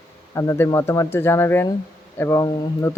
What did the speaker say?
আপনাদের মতামতটা জানাবেন এবং নতুন।